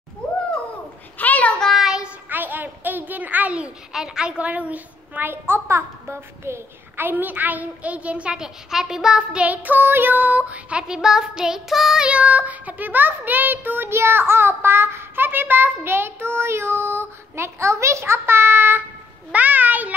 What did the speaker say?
Woo. Hello guys, I am Agent Ali and I gonna wish my Oppa birthday. I mean I am Agent Shate. Happy birthday to you. Happy birthday to you. Happy birthday to dear Oppa. Happy birthday to you. Make a wish, Oppa. Bye.